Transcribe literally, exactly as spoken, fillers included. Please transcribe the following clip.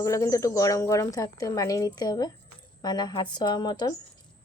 ওগুলো কিন্তু একটু গরম গরম থাকতে বানিয়ে নিতে হবে, মানে হাত সওয়ার মতন।